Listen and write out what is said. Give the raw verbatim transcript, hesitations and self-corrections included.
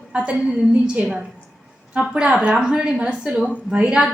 అతనిని నిందించేవారు. అప్పుడు ఆ బ్రాహ్మణుడి మనస్సులో వైరాగ్యం.